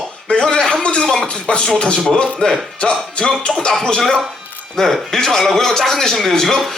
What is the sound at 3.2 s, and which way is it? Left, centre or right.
Music, left.